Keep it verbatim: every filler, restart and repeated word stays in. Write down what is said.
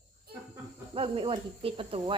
เบิ่งไม่อ้วนที่ปิดประตูไว้.